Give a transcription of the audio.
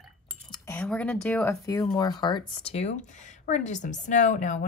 And we're gonna do a few more hearts too. We're gonna do some snow. Now,